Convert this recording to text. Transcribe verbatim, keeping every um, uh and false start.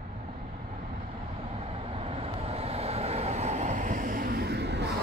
(no speech)